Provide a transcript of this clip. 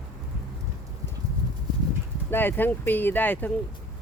ได้ทั้งปีได้ทั้ง